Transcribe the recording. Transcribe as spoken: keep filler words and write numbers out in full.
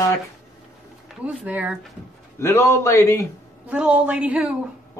Knock. Who's there? Little old lady. Little old lady who?